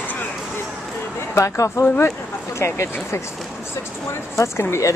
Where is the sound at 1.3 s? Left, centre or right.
Left.